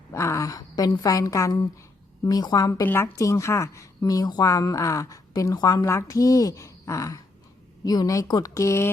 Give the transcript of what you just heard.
เป็นแฟนกัน มีความเป็นรักจริงค่ะ มีความเป็นความรักที่ อยู่ในกฎเก